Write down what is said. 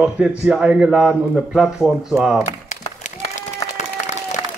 Wird jetzt hier eingeladen, um eine Plattform zu haben.